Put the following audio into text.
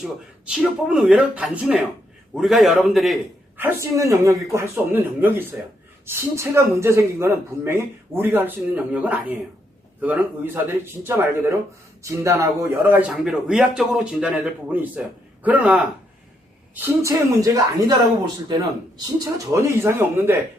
치료법은 의외로 단순해요. 우리가 여러분들이 할 수 있는 영역이 있고 할 수 없는 영역이 있어요. 신체가 문제 생긴 거는 분명히 우리가 할 수 있는 영역은 아니에요. 그거는 의사들이 진짜 말 그대로 진단하고 여러 가지 장비로 의학적으로 진단해야 될 부분이 있어요. 그러나 신체의 문제가 아니다라고 봤을 때는 신체가 전혀 이상이 없는데.